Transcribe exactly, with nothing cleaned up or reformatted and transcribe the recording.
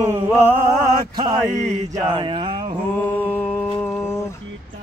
खाई जाया हो।